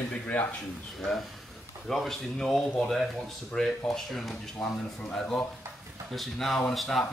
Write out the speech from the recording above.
Big reactions, yeah? Because obviously nobody wants to break posture and just land in a front headlock. This is now when I start.